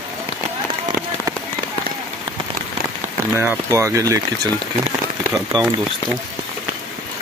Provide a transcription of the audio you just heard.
मैं आपको आगे लेके चल के दिखाता हूँ दोस्तों।